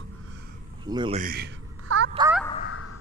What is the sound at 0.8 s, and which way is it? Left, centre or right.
Speech, centre.